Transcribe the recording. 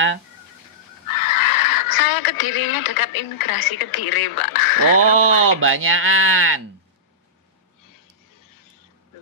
Saya Kedirinya dekat imigrasi Kediri, Pak. Oh, banyakan.